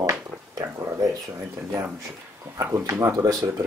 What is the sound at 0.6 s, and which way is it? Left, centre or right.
Speech, right.